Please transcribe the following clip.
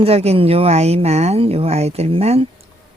적인 요 아이들만.